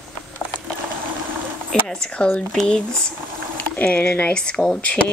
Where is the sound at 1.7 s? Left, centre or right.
Centre.